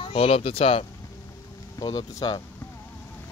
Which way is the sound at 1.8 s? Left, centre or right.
Left.